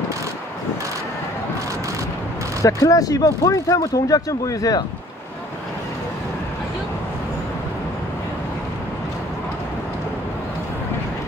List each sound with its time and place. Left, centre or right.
2.6 s speech: left